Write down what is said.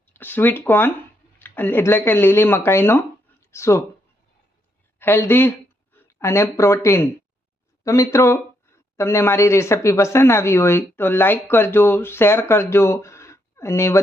Sweet corn એટલે કે લીલી મકાઈનો soup, healthy અને પ્રોટીન. તો મિત્રો, તમને મારી રેસિપી પસંદ આવી હોય તો લાઈક કરજો, શેર કરજો અને.